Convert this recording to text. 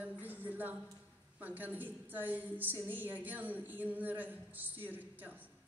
Den vila man kan hitta i sin egen inre styrka.